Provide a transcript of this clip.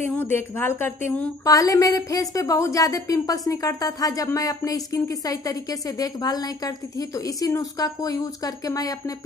हूँ, देखभाल करती हूँ। पहले मेरे फेस पे बहुत ज्यादा पिंपल्स निकलता था जब मैं अपने स्किन की सही तरीके से देखभाल नहीं करती थी, तो इसी नुस्खा को यूज करके मैं अपने।